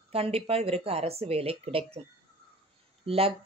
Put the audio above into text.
கண்டிப்பாக இவருக்கு அரசு வேலை கிடைக்கும்.